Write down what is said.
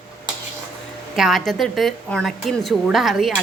കാറ്റത്തിട്ട് ഉണക്കി ചൂടാറി.